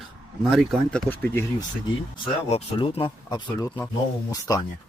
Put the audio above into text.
Нарікань, також підігрів сидінь. Все в абсолютно, абсолютно новому стані.